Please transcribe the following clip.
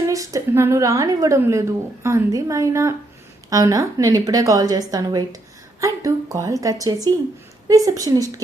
నన్ను రానివ్వడం లేదు అంది మైనా. అవునా, నేను ఇప్పుడే కాల్ చేస్తాను, వెయిట్ అంటూ కాల్ కట్ చేసి రిసెప్షనిస్ట్కి.